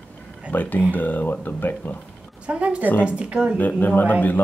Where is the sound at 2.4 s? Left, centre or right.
Right.